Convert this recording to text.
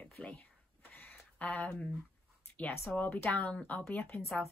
Hopefully. Yeah, so I'll be up in South